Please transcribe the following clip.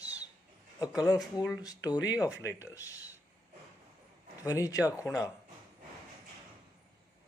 A Colourful Story of Letters. ध्वनीच्या खुणा.